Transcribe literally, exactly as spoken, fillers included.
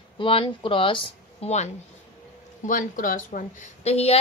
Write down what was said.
One cross one, one cross one. तो here.